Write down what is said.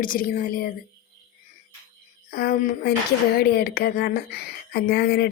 പിടിച്ചിരിക്കുന്ന പോലെ അത്. എനിക്ക് പേടിയാണ് എടുക്കാൻ, കാരണം ഞാൻ അങ്ങനെ.